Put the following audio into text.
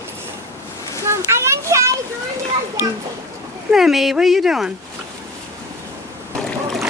Mom, I can try doing. Mammy, what are you doing?